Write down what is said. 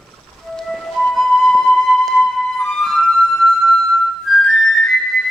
(no speech)